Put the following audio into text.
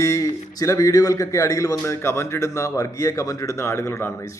ഈ ചില വീഡിയോകൾക്കൊക്കെ അടിയിൽ വന്ന് കമന്റ് ഇടുന്ന, വർഗീയ കമന്റ് ഇടുന്ന ആളുകളോടാണ്.